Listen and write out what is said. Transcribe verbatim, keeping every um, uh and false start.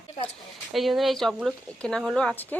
এই জন্য এই চপগুলো কেনা হলো আজকে।